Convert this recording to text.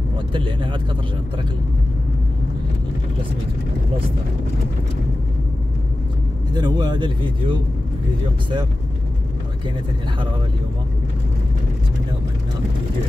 وحتى لهنا عاد كترجع الطريق لا سميتو بلاصتها. إذا هو هذا الفيديو، فيديو قصير، راه كاينه ثاني الحرارة اليوم. نتمنى ان الفيديو.